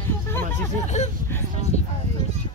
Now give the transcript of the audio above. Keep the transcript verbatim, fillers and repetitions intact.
Come on, Cece.